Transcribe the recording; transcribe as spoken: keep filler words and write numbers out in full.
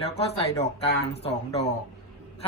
แล้วก็ใส่ดอกกลางสองดอก